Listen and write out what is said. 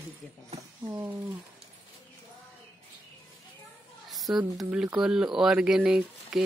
शुद्ध बिल्कुल ऑर्गेनिक।